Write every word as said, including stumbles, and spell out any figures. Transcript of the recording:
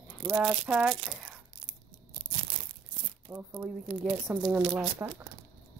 Last pack. Hopefully we can get something on the last pack.